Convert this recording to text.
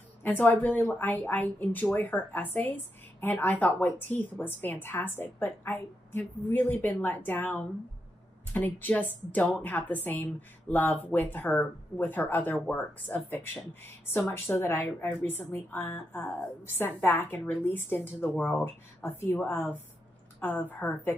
And so I enjoy her essays, and I thought White Teeth was fantastic, but I have really been let down, and I just don't have the same love with her other works of fiction. So much so that I recently sent back and released into the world a few of her fiction.